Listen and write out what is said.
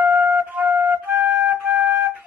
(no speech)